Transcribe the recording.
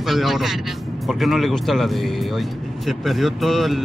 De oro. ¿Por qué no le gusta la de hoy? Se perdió todo.